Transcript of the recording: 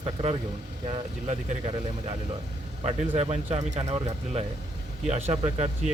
तक्रार घेऊन या जिल्हाधिकारी कार्यालयामध्ये आलेलो आहे. पाटील साहेबांच्या आम्ही कानावर घातलेलं आहे की अशा प्रकारची.